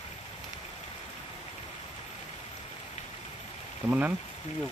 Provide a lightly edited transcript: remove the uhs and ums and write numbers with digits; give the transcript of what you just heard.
Temenan? Iya.